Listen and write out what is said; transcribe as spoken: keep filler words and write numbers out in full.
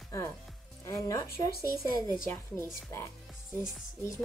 Oh, I'm not sure if these are the Japanese specs. This, these